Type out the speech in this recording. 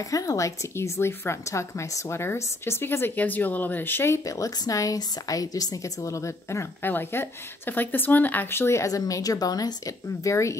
I kind of like to easily front tuck my sweaters just because it gives you a little bit of shape. It looks nice. I just think it's a little bit, I don't know, I like it. So I feel like this one actually, as a major bonus, it very